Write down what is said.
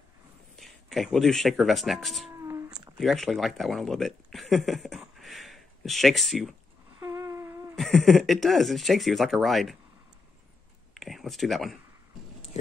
Okay, we'll do Shaker Vest next. You actually like that one a little bit. It shakes you. It does. It shakes you. It's like a ride. Okay, let's do that one.